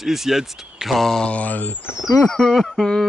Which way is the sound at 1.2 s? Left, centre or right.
Left.